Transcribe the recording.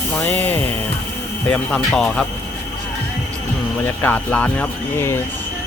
นี่ เตรียมทำต่อครับ บรรยากาศร้านครับนี่